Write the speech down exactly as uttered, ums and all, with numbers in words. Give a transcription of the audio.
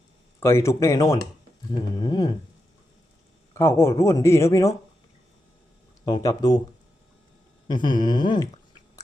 ไก่สุกแน่นอนอื้อหือ ข้าวก็ร่วนดีนะพี่เนาะ ลองจับดู อือหือ